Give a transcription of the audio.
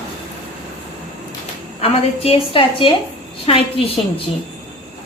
আমাদের চেস্ট আছে 37 ইঞ্চি।